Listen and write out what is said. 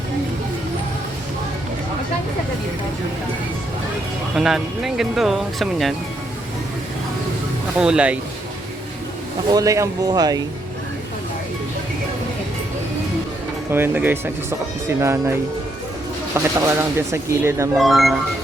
Magkano sa ganito? Manan, ang ganda oh. Gusto mo niyan? Makulay. Makulay ang buhay. So yun na guys, nagsusukat na si nanay. Pakita ko na lang dyan sa gilid ang mga